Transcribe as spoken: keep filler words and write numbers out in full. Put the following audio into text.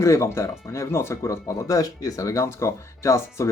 Nagrywam teraz, no nie? W nocy akurat pada deszcz, jest elegancko, czas sobie.